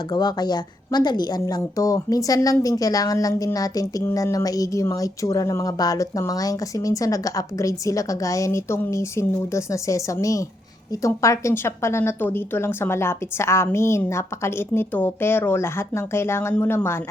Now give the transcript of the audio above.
Kaya madalian lang to. Minsan lang din kailangan lang din natin tingnan na maigi yung mga itsura ng mga balot ng mga yan kasi minsan nag-upgrade sila kagaya nitong Nissin Noodles na sesame. Itong Park and Shop pala na to dito lang sa malapit sa amin. Napakaliit nito pero lahat ng kailangan mo naman.